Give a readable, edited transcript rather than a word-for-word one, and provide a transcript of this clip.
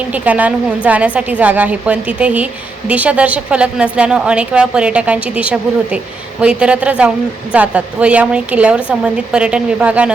ठिकाणांहून जाण्यासाठी जागा आहे, पण तिथेही दिशादर्शक फलक नसल्यानं अनेक वेळा पर्यटकांची दिशाभूल होते व इतरत्र जाऊन जातात व यामुळे किल्ल्यावर संबंधित पर्यटन विभागानं.